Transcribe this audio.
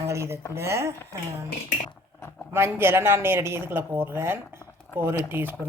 நாங்கள் இதுக்குள்ளே மஞ்சளை நான் நேரடி இதுக்குள்ளே போடுறேன். ஒரு டீஸ்பூன்.